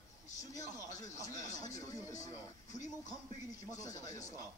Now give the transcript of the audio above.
一緒にやるのは初めてですね。初トリオですよ。振りも完璧に決まってたじゃないですか。